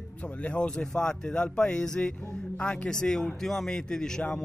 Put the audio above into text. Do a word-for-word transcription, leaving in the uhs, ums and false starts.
Insomma, le cose fatte dal paese, anche se ultimamente, diciamo,